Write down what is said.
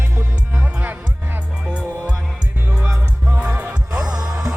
บุญ บวชเป็นหลวงพ่อ